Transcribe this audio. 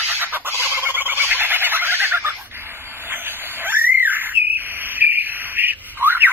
(no speech)